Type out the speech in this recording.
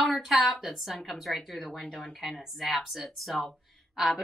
Countertop, that sun comes right through the window and kind of zaps it. So, but